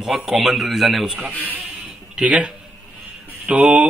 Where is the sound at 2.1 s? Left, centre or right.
Centre.